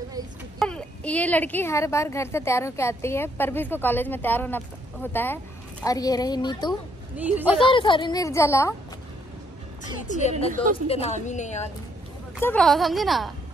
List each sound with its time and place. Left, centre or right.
0.6 s a woman's voice: centre
7.3 s a woman's voice: centre
7.6 s speech: centre
10.1 s a woman's voice: left
12.4 s a woman's voice: centre